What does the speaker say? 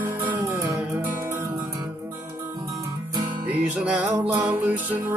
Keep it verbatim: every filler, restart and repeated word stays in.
He's an outlaw loose and